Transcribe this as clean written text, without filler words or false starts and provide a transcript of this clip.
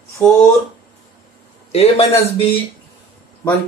4 a minus b মান।